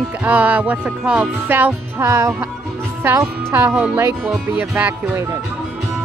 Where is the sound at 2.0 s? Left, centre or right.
Right.